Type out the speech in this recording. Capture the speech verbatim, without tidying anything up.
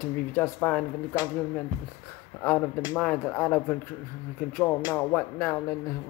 To be just fine, but the government out of the minds and out of control. Now what now? Then.